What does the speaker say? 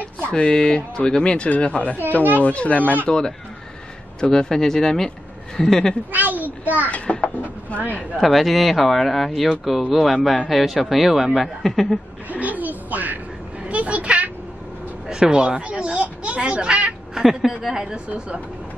所以煮一个面吃吃好了。中午吃的还蛮多的，煮个番茄鸡蛋面。来一个。大白今天也好玩的啊，有狗狗玩伴，还有小朋友玩伴。这是啥？这是他。是我。是你，这是他。他是哥哥还是叔叔？